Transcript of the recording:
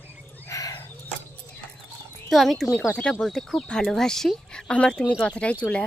তো আমি তুমি কথাটা বলতে খুব ভালোবাসি, আমার তুমি কথাটাই চলে।